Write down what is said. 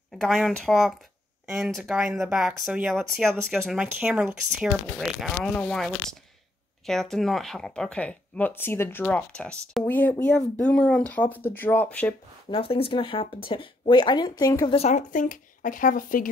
A guy on top and a guy in the back. So yeah, let's see how this goes. And my camera looks terrible right now. I don't know why. Okay, that did not help. Okay, let's see the drop test. We have Boomer on top of the dropship. Nothing's gonna happen to him. Wait, I didn't think of this. I don't think I could have a figure.